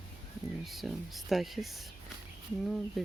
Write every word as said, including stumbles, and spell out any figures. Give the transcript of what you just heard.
Ось, Стахіс. Ну,